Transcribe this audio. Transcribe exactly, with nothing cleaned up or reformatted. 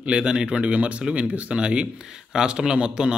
లేదనేటువంటి విమర్శలు వినిపిస్తున్నాయి. రాష్ట్రంలో మొత్తం.